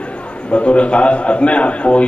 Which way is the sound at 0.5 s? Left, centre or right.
Left.